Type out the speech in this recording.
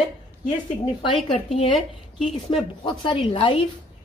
ये सिग्निफाई करती हैं कि इसमें बहुत सारी लाइफ।